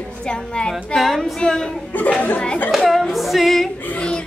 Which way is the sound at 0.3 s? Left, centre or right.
Centre.